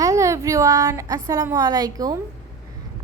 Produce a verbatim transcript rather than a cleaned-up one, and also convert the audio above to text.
Hello everyone, আসসালামু আলাইকুম।